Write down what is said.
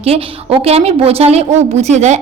ওকে আমি বোঝালে ও বুঝে যায়।